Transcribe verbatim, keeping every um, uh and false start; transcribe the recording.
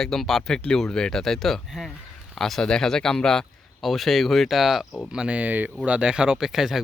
একদম পারফেক্টলি উঠবে এটা, তাই তো? হ্যাঁ। আচ্ছা, দেখা যাক, আমরা অবশ্যই এই ঘুড়িটা মানে উড়া দেখার অপেক্ষায় থাকবো।